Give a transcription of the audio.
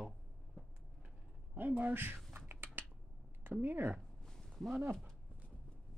Hi, Marsh. Come here. Come on up.